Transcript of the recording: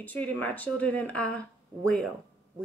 He treated my children and I well.